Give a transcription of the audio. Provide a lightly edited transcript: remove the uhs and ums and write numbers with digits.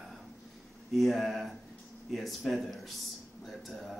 He has feathers that.